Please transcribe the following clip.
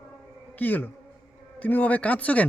কি হলো, তুমি ওভাবে কাঁদছো কেন?